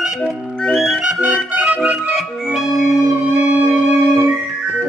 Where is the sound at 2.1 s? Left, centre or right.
Centre.